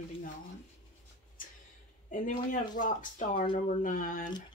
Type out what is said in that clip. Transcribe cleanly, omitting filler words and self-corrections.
Moving on. And then we have Rockstar number 9.